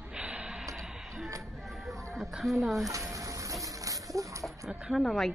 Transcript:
I kind of like